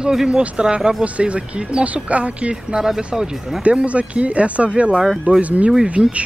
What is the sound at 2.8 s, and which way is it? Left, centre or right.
Speech, centre.